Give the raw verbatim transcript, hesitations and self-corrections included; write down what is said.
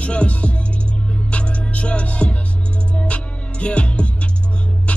Trust, trust, yeah.